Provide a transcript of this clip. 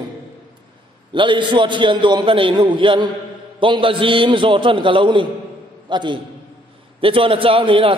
Lal Isua thian duam ka nei hnu hian kawngka zim zawh tan ka lo ni, a ti. Tichuan a chang hnihna.